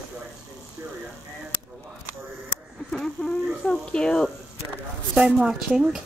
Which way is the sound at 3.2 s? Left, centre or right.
Left.